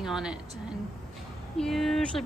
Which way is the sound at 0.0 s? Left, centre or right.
Centre.